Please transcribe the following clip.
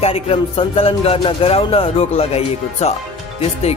कार्यक्रम सञ्चालन गर्न गराउन रोक लगाइएको छ। त्यस्तै।